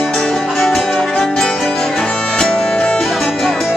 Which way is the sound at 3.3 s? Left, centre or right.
Centre.